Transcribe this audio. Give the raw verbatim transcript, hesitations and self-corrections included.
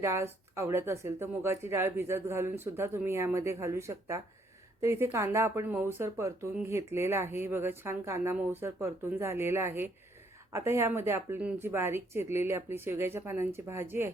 डाळ आवडत असेल तर मुगाची डाळ भिजत घालून सुद्धा तुम्ही यामध्ये घालू शकता. तर इथे कांदा आपण मऊसर परतून घेतलेला आहे. बघा, छान कांदा मऊसर परतून झालेला आहे. आता ह्यामध्ये आपण जी बारीक चिरलेली आपली शेवग्याच्या पानांची भाजी आहे.